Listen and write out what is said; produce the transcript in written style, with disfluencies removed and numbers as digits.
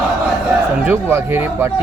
Sanjog Waghire Patil.